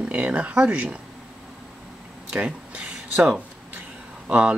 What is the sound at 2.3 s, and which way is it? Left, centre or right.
Speech, centre.